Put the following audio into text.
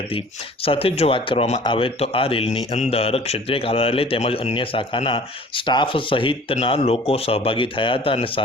હતી. સાથે જ જો વાત કરવામાં આવે તો આ રેલીની અંદર ક્ષેત્રીય કાર્યાલય તેમજ અન્ય શાખાના સ્ટાફ સહિતના લોકો સહભાગી થયા હતા અને.